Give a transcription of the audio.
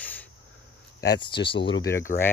That's just a little bit of grass.